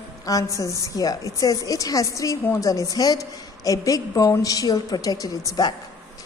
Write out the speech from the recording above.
answers here. It says, it has three horns on its head. A big bone shield protected its back.